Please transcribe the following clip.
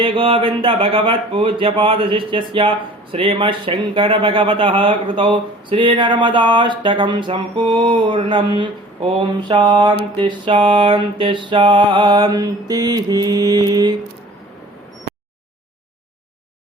गोविन्द भगवत्पूज्यपादशिष्यस्य श्रीमच्छङ्कर भगवतः कृतौ श्रीनर्मदाष्टकं सम्पूर्णम्। ॐ शान्तिः शान्तिः शान्तिः।